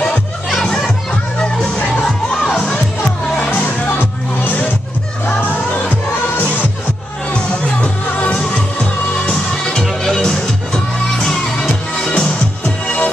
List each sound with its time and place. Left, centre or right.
0.7 s children playing: centre
2.5 s music: centre; by 6.4 s left
8.2 s music: left
9.3 s music: centre